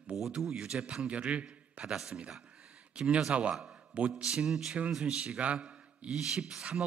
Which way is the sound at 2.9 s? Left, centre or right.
Right.